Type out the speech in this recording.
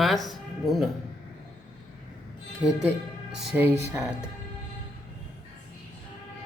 মাছ ভুনা খেতে সেই স্বাদ।